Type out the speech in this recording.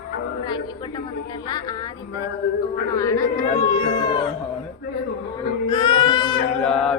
നമ്മുടെ അല്ലിക്കുട്ടൻ വന്നിട്ടുള്ള ആദ്യത്തെ ഓണമാണ്. ആദ്യത്തെ തിരുവോണമാണ്. ഞങ്ങൾ രാവിലെ.